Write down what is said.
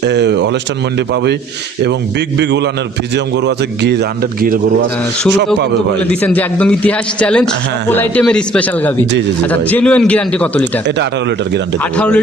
Holstein Mondi পাবে এবং big big উলানের Friesian গরু আছে, গির 100 গির গরু আছে, সব পাবে ভাই। বলে দিছেন যে একদম ইতিহাস চ্যালেঞ্জ, সকল আইটেমের স্পেশাল গাবি। জি। আচ্ছা, জেনুইন গ্যারান্টি কত লিটার? এটা 18 লিটার গ্যারান্টি। 18।